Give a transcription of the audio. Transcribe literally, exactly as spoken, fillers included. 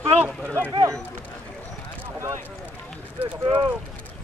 Phil. Phil.